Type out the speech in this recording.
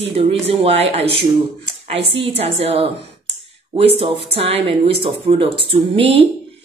The reason why I see it as a waste of time and waste of product to me.